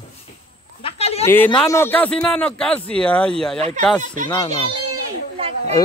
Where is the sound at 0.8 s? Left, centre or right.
Centre.